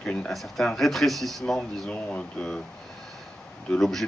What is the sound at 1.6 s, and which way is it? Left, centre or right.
Speech, centre.